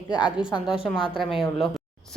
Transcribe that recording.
അതിൽ സന്തോഷം മാത്രമേയുള്ളൂ.